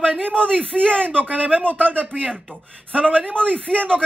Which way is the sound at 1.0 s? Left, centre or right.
Right.